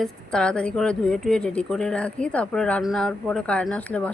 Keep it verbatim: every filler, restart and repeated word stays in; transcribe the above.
তাড়াতাড়ি করে ধুয়ে টুয়ে রেডি করে রাখি। তারপরে রান্নার পরে কারেন্ট আসলে।